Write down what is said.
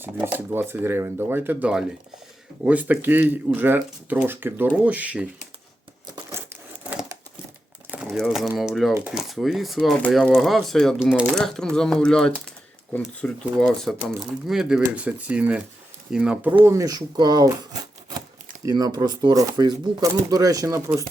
220 гривень. Давайте далі. Ось такий уже трошки дорожчий. Я замовляв під свої слаби. Я вагався, я думав Лехтрум замовляти. Консультувався там з людьми, дивився ціни і на промі шукав, і на просторах Фейсбука. Ну, до речі, на просторах.